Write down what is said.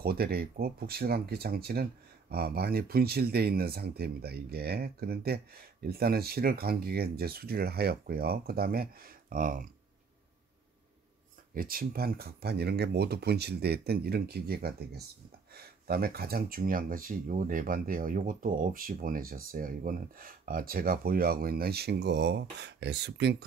그대로 있고 북실감기 장치는 많이 분실되어 있는 상태입니다. 이게. 그런데 일단은 실을 감기게 이제 수리를 하였고요. 그 다음에 침판, 각판 이런 게 모두 분실되어 있던 이런 기계가 되겠습니다. 그 다음에 가장 중요한 것이 요 레바인데요. 요것도 없이 보내셨어요. 이거는 제가 보유하고 있는 신거 스핀.